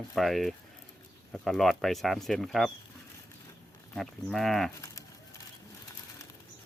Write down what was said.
ไป แล้วก็หลอดไป3 เซนครับ งัดขึ้นมา